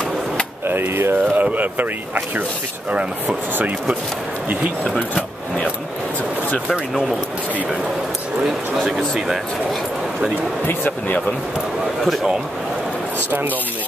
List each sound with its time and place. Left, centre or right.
0.7 s speech: right
2.9 s speech: right
10.7 s speech: left
12.0 s speech: centre